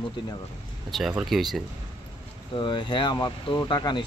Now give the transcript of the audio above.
মতিনগর। আচ্ছা, এরপর কি হয়েছে? তো হ্যাঁ, আমার তো টাকা নিছে।